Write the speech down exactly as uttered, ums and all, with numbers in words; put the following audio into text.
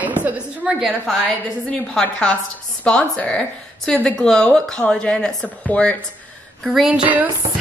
So this is from Organifi. This is a new podcast sponsor. So we have the Glow Collagen Support Green Juice.